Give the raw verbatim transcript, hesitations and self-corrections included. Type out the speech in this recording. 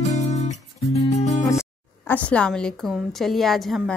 अस्सलाम वालेकुम। चलिए आज हम।